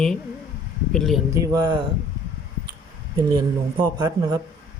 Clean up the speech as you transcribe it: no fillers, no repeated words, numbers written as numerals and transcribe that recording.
เป็นเหรียญที่ว่า เป็นเหรียญหลวงพ่อพัดนะครับ